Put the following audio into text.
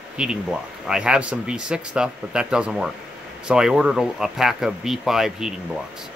heating block. I have some V6 stuff, but that doesn't work. So I ordered a pack of V5 heating blocks.